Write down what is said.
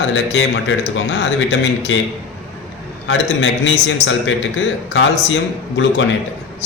அதில் கே மட்டும் எடுத்துக்கோங்க, அது விட்டமின் கே. அடுத்து மெக்னீசியம் சல்பேட்டுக்கு கால்சியம் குளுக்கோனேட்.